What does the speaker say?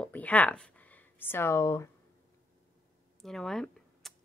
What we have. So, you know what?